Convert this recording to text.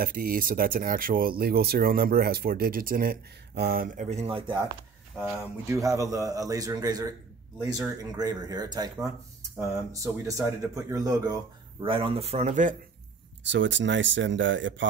FDE, so that's an actual legal serial number, has 4 digits in it, everything like that. We do have a laser engraver here at Taekema. So we decided to put your logo right on the front of it, so it's nice and it pops.